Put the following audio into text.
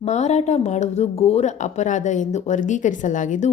ಮಾರಾಟ ಮಾಡುವುದು ಘೋರ ಅಪರಾಧ ಎಂದು ವರ್ಗೀಕರಿಸಲಾಗಿದ್ದು.